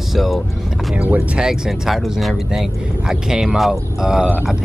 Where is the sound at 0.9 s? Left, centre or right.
Centre.